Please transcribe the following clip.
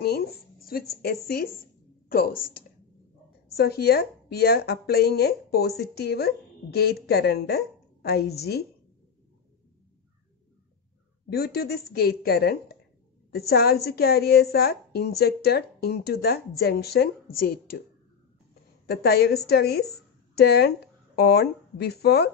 Means switch S is closed. So here we are applying a positive gate current Ig. Due to this gate current, the charge carriers are injected into the junction J2. The thyristor is turned on before